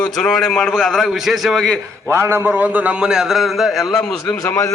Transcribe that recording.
ಚುನಾವಣೆ ಮಾಡ್ಬೇಕು. ಅದ್ರಾಗ ವಿಶೇಷವಾಗಿ ವಾರ್ಡ್ ನಂಬರ್ 1 ನಮ್ಮನೆ, ಅದರಿಂದ ಎಲ್ಲ ಮುಸ್ಲಿಂ ಸಮಾಜ.